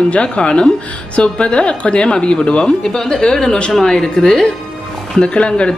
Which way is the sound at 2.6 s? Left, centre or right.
Left.